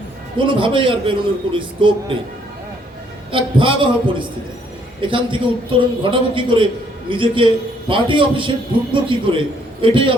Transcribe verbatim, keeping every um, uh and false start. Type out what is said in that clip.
কোনোভাবেই আর বেরোনোর কোনো স্কোপ নেই। এক ভয়াবহ পরিস্থিতি। এখান থেকে উত্তরণ ঘটাবো কি করে, নিজেকে পার্টি অফিসে ঢুকবো কি করে, এটাই।